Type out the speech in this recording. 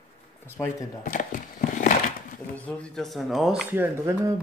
Was mache ich denn da? Also so sieht das dann aus hier drinnen.